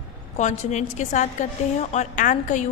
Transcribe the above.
Consonants के साथ करते हैं और एन का यूज़।